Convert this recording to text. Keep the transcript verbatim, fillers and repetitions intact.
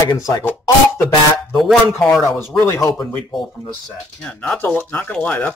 Cycle. Off the bat, the one card I was really hoping we'd pull from this set. Yeah, not to, not gonna lie, that